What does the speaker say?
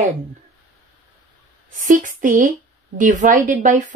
60 divided by